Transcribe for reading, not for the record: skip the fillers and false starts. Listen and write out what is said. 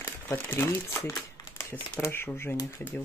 По 30. Сейчас спрошу, Женя ходил.